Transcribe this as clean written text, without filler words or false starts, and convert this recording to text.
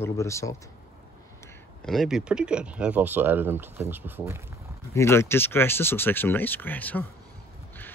A little bit of salt. And they'd be pretty good. I've also added them to things before. You like this grass? This looks like some nice grass, huh?